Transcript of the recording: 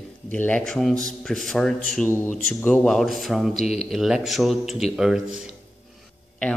The electrons prefer to go out from the electrode to the earth.